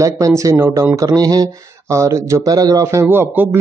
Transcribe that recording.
Black pen से note down करने हैं और जो पैराग्राफ हैं वो आपको ब्लू।